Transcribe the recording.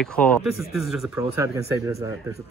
Cool. This is just a prototype. You can say there's a